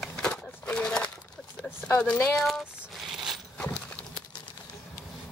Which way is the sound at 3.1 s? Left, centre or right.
Centre.